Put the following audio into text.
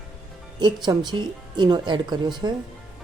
1 ચમચી ઈનો એડ કર્યો છે.